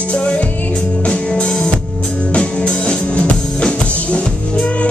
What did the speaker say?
Story.